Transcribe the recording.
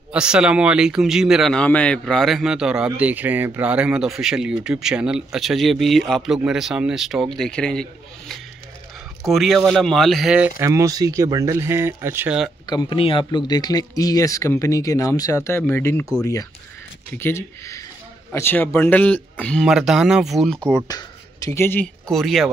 अस्सलामुअलैकुम जी, मेरा नाम है इब्रार अहमद और आप देख रहे हैं Ibrar Ahmed official YouTube channel. अच्छा जी, अभी आप लोग मेरे सामने स्टॉक देख रहे हैं जी, कोरिया वाला माल है, MOC के बंडल हैं। अच्छा, कंपनी आप लोग देख लें, ES company के नाम से आता है, मेड इन कोरिया, ठीक है जी। अच्छा, बंडल मर्दाना वूल कोट, ठीक है जी, कोरिया।